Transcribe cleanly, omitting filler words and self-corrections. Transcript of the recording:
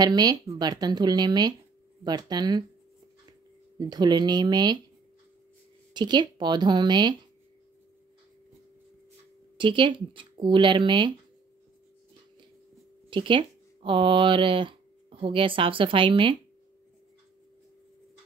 घर में बर्तन धुलने में, बर्तन धुलने में, ठीक है, पौधों में, ठीक है, कूलर में, ठीक है, और हो गया साफ सफाई में।